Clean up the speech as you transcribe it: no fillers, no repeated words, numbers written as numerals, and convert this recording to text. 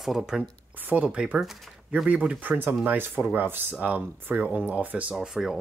Photo paper, you'll be able to print some nice photographs for your own office or for your